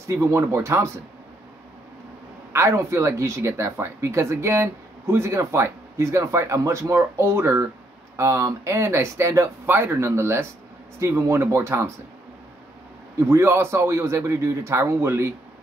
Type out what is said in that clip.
Stephen Wonderboy Thompson. I don't feel like he should get that fight because, again, who is he going to fight? He's going to fight a much more older and a stand-up fighter nonetheless, Stephen Wonderboy Thompson. We all saw what he was able to do to Tyron Woodley.